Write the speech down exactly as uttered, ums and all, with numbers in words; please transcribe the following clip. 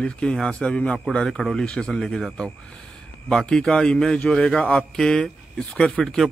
के यहाँ से अभी मैं आपको डायरेक्ट खड़ौली स्टेशन लेके जाता हूँ। बाकी का इमेज जो रहेगा आपके स्क्वायर फीट के।